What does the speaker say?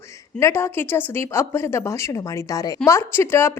ನಟ ಕಿಚ್ಚ ಸುದೀಪ್ ಅಬ್ಬರದ ಭಾಷಣ ಮಾಡಿದ್ದಾರೆ. ಮಾರ್ಕ್ ಚಿತ್ರ.